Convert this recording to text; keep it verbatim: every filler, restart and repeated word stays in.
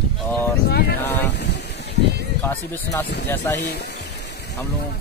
और यहाँ काशी विश्वनाथ जैसा ही हम लोगों।